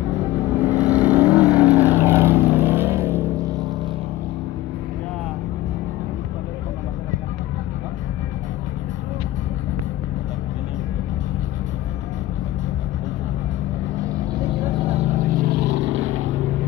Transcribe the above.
(no speech)